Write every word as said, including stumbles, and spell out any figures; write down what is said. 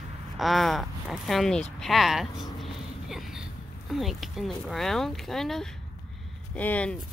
Uh, I found these paths, in, like in the ground, kind of, and.